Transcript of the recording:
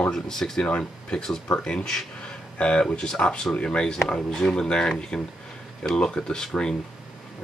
469 pixels per inch, which is absolutely amazing. I will zoom in there and you can get a look at the screen.